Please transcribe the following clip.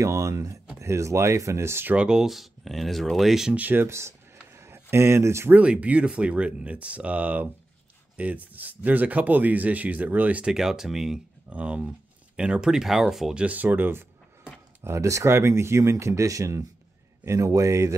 On his life and his struggles and his relationships. And it's really beautifully written. There's a couple of these issues that really stick out to me and are pretty powerful, just sort of describing the human condition in a way.